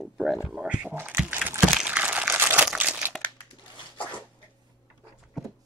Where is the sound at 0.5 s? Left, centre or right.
Centre.